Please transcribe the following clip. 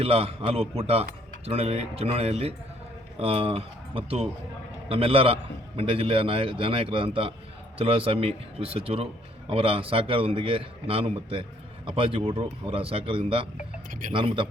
ಜಿಲ್ಲಾ ಹಾಲು ಒಕ್ಕೂಟ ಚುನಾವಣೆಯಲ್ಲಿ ಮತ್ತು ನಮ್ಮೆಲ್ಲರ ಮಂಡ್ಯ ಜಿಲ್ಲೆಯ ಜನನಾಯಕರಾದಂಥ ಚಲುವರಾಯಸ್ವಾಮಿ ಕೃಷಿ ಸಚಿವರು ಅವರ ಸಹಕಾರದೊಂದಿಗೆ ನಾನು ಮತ್ತು ಅಪ್ಪಾಜಿಗೌಡರು ಅವರ ಸಹಕಾರದಿಂದ ನಾನು ಮತ್ತು.